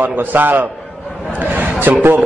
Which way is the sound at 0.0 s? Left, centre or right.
Right.